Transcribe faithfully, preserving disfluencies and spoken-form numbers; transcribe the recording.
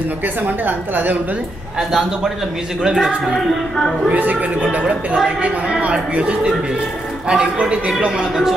నొక్కేసామంటే అంతా అదే ఉంటుంది. అండ్ దాంతోపాటు ఇట్లా మ్యూజిక్ కూడా వినొచ్చు మనం. మ్యూజిక్ వినుకుంటా కూడా పిల్లలకి మనం ఆడిపియచ్చు, తినిపించచ్చు. అండ్ ఇంకోటి దీంట్లో మనకు వచ్చే.